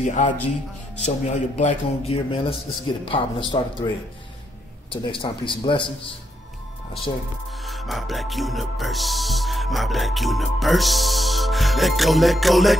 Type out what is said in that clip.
Your IG. Show me all your black owned gear, man. Let's get it popping. Let's start a thread. Till next time, peace and blessings. I share. My black universe, my black universe. Let go, let go, let